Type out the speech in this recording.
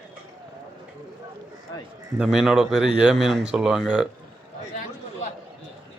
இந்த மீனோட பேர் ஏ மீனுன்னு சொல்லுவாங்க.